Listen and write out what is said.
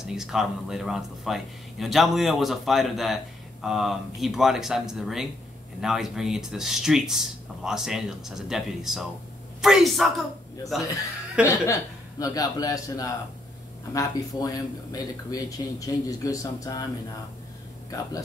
And he just caught him in the later rounds of the fight. You know, John Molina was a fighter that he brought excitement to the ring, and now he's bringing it to the streets of Los Angeles as a deputy. So, free sucker! Yes, no, God bless, and I'm happy for him. Made a career change. Change is good sometime, and God bless.